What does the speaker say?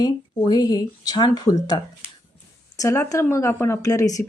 पोहे हे छान फुलतात. चला तर मग आपण आपल्या रेसिपी.